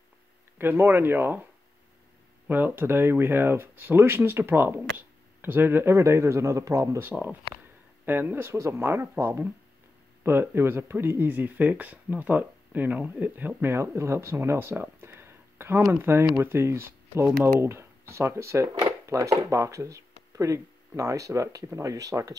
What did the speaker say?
Good morning, y'all. Well, today we have solutions to problems, because every day there's another problem to solve. And this was a minor problem, but it was a pretty easy fix. And I thought, it helped me out. It'll help someone else out. Common thing with these blow mold socket set plastic boxes, pretty nice about keeping all your sockets.